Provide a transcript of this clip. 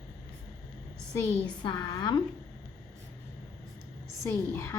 43 45